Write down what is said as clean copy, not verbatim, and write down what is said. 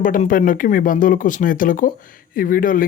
Button పైన నొక్కి మీ బంధువులకు, స్నేహితులకు ఈ వీడియో లింక్.